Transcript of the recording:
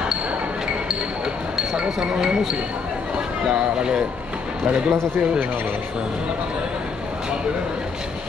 Esa cosa no es de música. La que tú las hacías. Sí, no, pero eso.